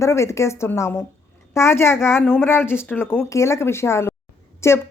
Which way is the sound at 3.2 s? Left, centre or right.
Left.